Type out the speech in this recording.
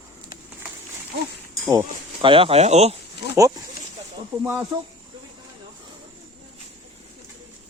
Oh, kaya, kaya. Oh. Oh. Pumasok.